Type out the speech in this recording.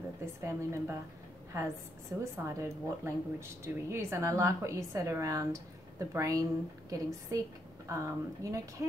That this family member has suicided, what language do we use? And I like what you said around the brain getting sick. You know,